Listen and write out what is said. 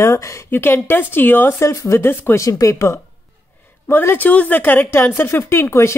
You can test yourself with this question paper. முதல்ல choose the correct answer 15 question.